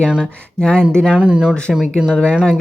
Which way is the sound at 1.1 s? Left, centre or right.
Right.